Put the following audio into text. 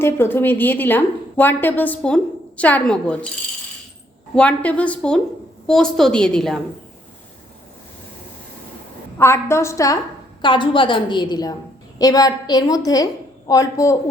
প্রথমে দিয়ে দিলাম 1 টেবিল স্পুন চার মগজ, 1 টেবিল স্পুন পোস্ত দিয়ে দিলাম, 8-10টা কাজু বাদাম দিয়ে দিলাম। এবার এর মধ্যে অল্প